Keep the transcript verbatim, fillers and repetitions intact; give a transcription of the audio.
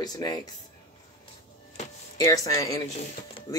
Next. Air sign energy.